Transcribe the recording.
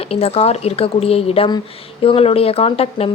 இந்த கார் இருக்கக்கூடிய இடம், இவங்களுடைய கான்டாக்ட் நம்பர்.